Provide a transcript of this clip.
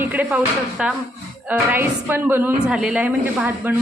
इकडे पाहू शकता, राईस पण बनवून झालेला आहे, म्हणजे भात बनवून.